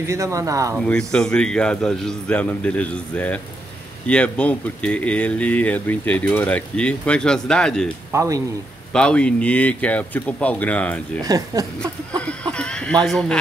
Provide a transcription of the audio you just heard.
Bem-vindo a Manaus. Muito obrigado a José, o nome dele é José. E é bom porque ele é do interior aqui. Como é que chama a cidade? Pauini. Pauini, que é tipo pau grande. Mais ou menos.